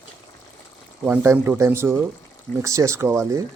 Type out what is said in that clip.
One time, two times mix చేసుకోవాలి.